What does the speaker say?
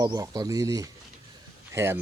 บอกตอนนี้นี่ แหน